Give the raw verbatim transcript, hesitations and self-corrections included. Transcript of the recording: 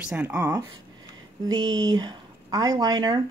Off. The eyeliner.